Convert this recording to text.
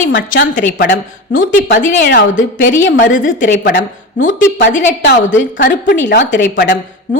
மச்சான் திரைப்படம், 117வது பெரிய மருது திரைப்படம், 118வது கருப்பு நிலா திரைப்படம்,